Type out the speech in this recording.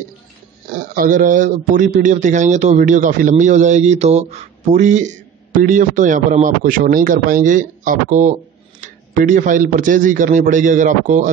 अगर पूरी पीडीएफ दिखाएंगे तो वीडियो काफ़ी लंबी हो जाएगी, तो पूरी पीडीएफ तो यहाँ पर हम आपको शो नहीं कर पाएंगे। आपको PDF file purchase ही करनी पड़ेगी अगर आपको।